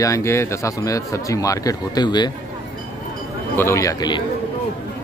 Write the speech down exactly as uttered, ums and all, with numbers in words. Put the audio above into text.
जाएंगे दशाश्वमेध सब्जी मार्केट होते हुए गोदौलिया के लिए।